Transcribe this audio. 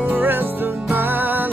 Rest of my